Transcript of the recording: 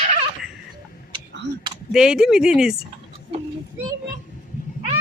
Değdi mi Deniz?